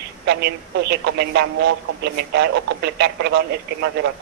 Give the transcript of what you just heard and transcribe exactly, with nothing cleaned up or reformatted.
También pues recomendamos complementar o completar, perdón, esquemas de vacunación.